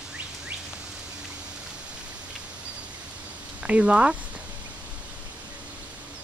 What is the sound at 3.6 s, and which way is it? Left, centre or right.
Speech, centre.